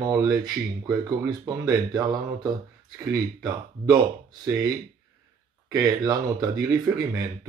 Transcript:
Bemolle 5, corrispondente alla nota scritta Do 6, che è la nota di riferimento.